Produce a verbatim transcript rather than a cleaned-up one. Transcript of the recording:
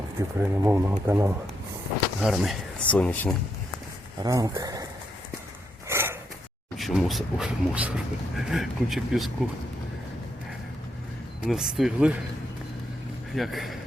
Україномовного каналу. Гарний сонячний ранок. Куча мусор, ой, мусор. Куча піску. Не встигли. Як.